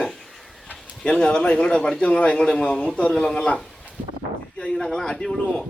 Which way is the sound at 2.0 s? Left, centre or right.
Left.